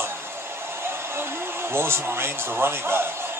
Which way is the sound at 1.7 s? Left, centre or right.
Right.